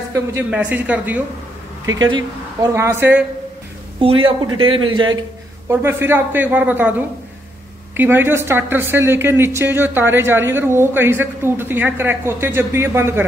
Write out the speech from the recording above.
पे मुझे मैसेज कर दियो, ठीक है जी, और वहाँ से पूरी आपको डिटेल मिल जाएगी। और मैं फिर आपको एक बार बता दूं कि भाई जो स्टार्टर से लेके नीचे जो तारे जा रही है, अगर वो कहीं से टूटती हैं, क्रैक होते हैं, जब भी ये बंद करें।